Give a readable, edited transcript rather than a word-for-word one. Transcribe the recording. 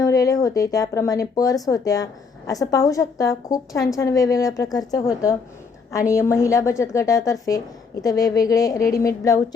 बनवलेले होते, त्याप्रमाणे पर्स होत्या. असं पाहू शकता, खूप छान छान वेगवेगळ्या प्रकारचं होतं. आणि महिला बचत गटातर्फे इथं वेगवेगळे रेडीमेड ब्लाऊज.